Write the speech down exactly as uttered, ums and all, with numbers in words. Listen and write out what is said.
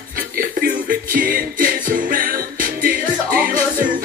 If you're a kid, dance around, dance, There's all dance.